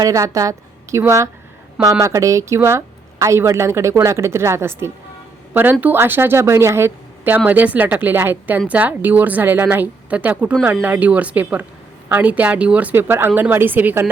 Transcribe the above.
राहतात किंवा मामाकडे किंवा आईवडिलांकडे कोणाकडे तरी राहत असतील. परंतु अशा ज्या बहिणी आहेत त्या मध्येच लटकलेल्या आहेत, त्यांचा डिवोर्स झालेला नाही, तर त्या कुठून आणणार डिवोर्स पेपर? आणि त्या डिवोर्स पेपर अंगणवाडी सेविकांना.